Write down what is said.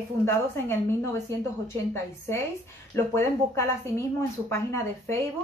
Fundados en el 1986. Los pueden buscar así mismo en su página de Facebook.